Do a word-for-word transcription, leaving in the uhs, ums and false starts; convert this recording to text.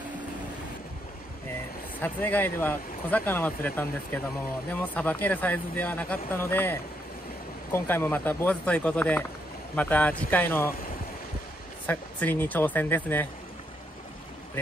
えー、撮影外では小魚は釣れたんですけども、でもさばけるサイズではなかったので、今回もまた坊主ということで、また次回の釣りに挑戦ですね。